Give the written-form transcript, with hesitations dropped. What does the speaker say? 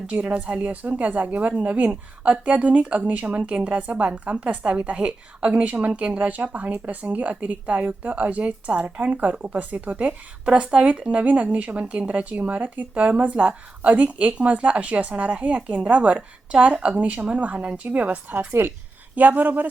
जीर्ण झाली असून त्या जागेवर नवीन अत्याधुनिक अग्निशमन केंद्राचं बांधकाम प्रस्तावित आहे. अग्निशमन केंद्राच्या पाहणीप्रसंगी अतिरिक्त आयुक्त अजय चारठाणकर उपस्थित होते. प्रस्तावित नवीन अग्निशमन केंद्राची इमारत ही तळमजला अधिक एक मजला अशी असणार आहे. या केंद्रावर 4 अग्निशमन वाहनांची व्यवस्था असेल. याबरोबर.